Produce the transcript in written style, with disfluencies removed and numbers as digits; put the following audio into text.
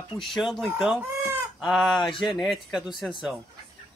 Puxando então a genética do Censão.